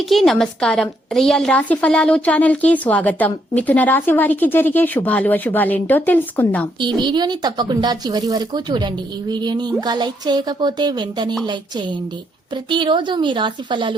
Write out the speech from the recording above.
నమస్కారం. రియల్ రాశి ఫలాలు ఛానల్ కి స్వాగతం. మిథున రాశి వారికి జరిగే శుభాలు అశుభాలేంటో తెలుసుకుందాం. ఈ వీడియోని తప్పకుండా చివరి వరకు చూడండి. ఈ వీడియోని ఇంకా లైక్ చేయకపోతే వెంటనే లైక్ చేయండి. ప్రతిరోజు మీ రాశి ఫలాలు.